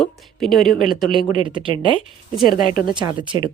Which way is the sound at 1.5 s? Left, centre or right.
Right.